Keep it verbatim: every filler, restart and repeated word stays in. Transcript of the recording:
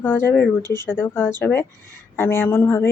খাওয়া যাবে, রুটির সাথেও খাওয়া যাবে। আমি এমনভাবে।